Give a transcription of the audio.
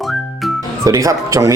สวัสดีครับช่อง